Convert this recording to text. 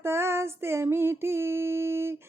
असते मिठी.